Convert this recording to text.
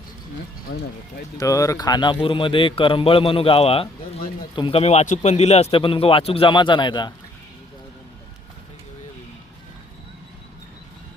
तर खानापूरमध्ये करंबळ म्हणून गाव हा. तुमका मी वाचूक पण दिलं असतं, पण तुमका वाचूक जमाचा नाही ता.